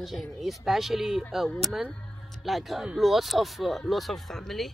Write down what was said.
Especially a woman, like lots of family.